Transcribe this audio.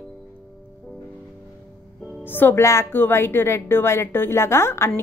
So black, white, red, violet ఇలాగా అన్ని.